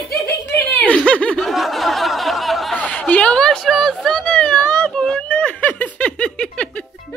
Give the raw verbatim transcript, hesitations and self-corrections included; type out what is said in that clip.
Estetik benim. Yavaş olsana ya, burnu.